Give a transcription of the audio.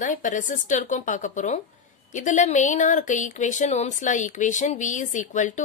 தான் இப்ப ரெசிஸ்டருக்கும் பார்க்க போறோம். இதுல மெயினா இருக்க equation Ohm's law equation V is equal to